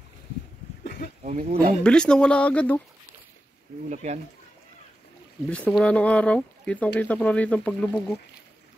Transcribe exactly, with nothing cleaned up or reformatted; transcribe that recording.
Oh, may ulap. Ang bilis na wala agad oh. May ulap yan. Ang bilis na wala ng araw. Kitang kita pala rito ang paglubog oh.